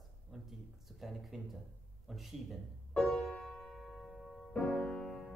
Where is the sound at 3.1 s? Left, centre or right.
Centre.